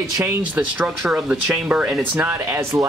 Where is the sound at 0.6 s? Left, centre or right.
Centre.